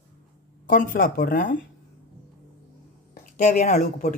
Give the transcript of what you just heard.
Cornflour போடுறேன், தேவையான அளவுக்கு போட்டு.